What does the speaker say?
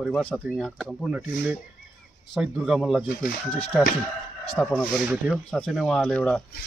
परिवार साथै यहाँको सम्पूर्ण टिमले शहीद दुर्गा मल्लज्यूको जुन चाहिँ स्ट्याचु स्थापना गरेको थियो, साँच्चै नै उहाँले एउटा।